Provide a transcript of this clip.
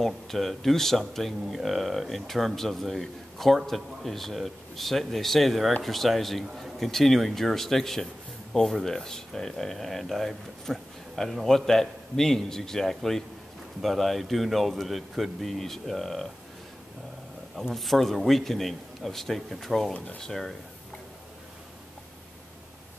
Do something in terms of the court that is, they say they're exercising continuing jurisdiction over this. And I don't know what that means exactly, but I do know that it could be a further weakening of state control in this area.